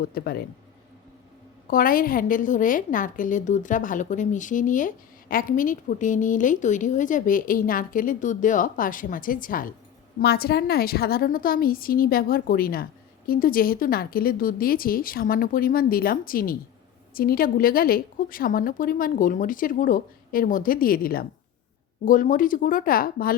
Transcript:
করতে পারেন। কড়াইয়ের হ্যান্ডেল ধরে নারকেলের দুধটা ভালো করে মিশিয়ে নিয়ে 1 মিনিট ফুটিয়ে নিলেই তৈরি হয়ে যাবে এই নারকেলের দুধ দেওয়া পার্শে মাছের ঝাল। মাছ রান্নায় সাধারণত আমি চিনি ব্যবহার করি না, কিন্তু যেহেতু নারকেলের দুধ দিয়েছি সামান্য পরিমাণ দিলাম চিনি। চিনিটা গুলে গেলে খুব সামান্য পরিমাণ গোলমরিচের গুঁড়ো এর মধ্যে দিয়ে দিলাম। গোলমরিচ গুঁড়োটা ভালো।